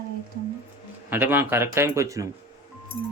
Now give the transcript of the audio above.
అవుతుంది. అంటే మనం కరెక్ట్ టైంకి వచ్చినాం.